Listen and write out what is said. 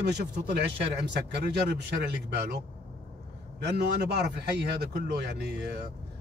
ما شفتوا طلع الشارع مسكر، نجرب الشارع اللي قباله، لأنه أنا بعرف الحي هذا كله يعني.